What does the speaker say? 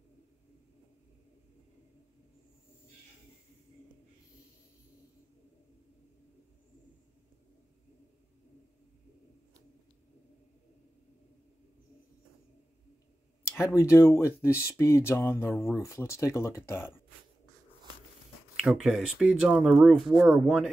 How'd we do with the speeds on the roof? Let's take a look at that. Okay, speeds on the roof were 1.